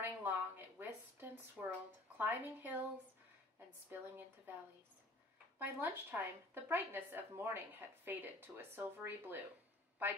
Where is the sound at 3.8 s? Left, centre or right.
Right.